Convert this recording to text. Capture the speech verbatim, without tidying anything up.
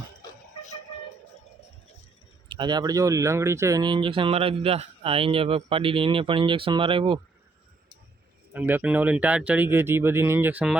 આજે આપણે જો લંગડી છે એને ઇન્જેક્શન મરાવી દીધા. આ ઇન્જે પાડીને એને પણ ઇન્જેક્શન મરાવ્યું અને બે ઓલી ટાટ ચડી ગઈ હતી, એ બધીને ઇન્જેક્શન.